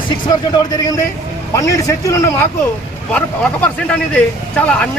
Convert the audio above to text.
6% ఒకటి జరిగింది. 12 చర్చిలు ఉన్న మాకు 1% అనేది చాలా అన్యాయం.